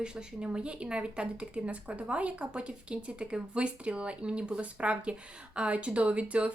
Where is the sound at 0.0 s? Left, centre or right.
Centre.